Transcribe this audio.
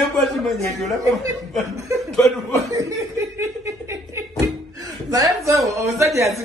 Embwa zimanya nti olaba bano. Naye ssebo omusajja.